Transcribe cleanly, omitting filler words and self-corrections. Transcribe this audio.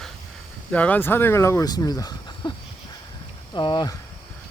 야간 산행을 하고 있습니다. 아,